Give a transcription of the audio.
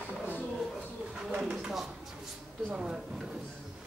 But it's not, doesn't work because.